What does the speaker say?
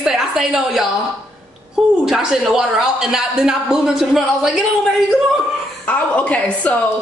I stayed on, y'all. Ooh, Tasha in the water out, and then I moved her to the front. I was like, get on, baby, come on. Okay, so.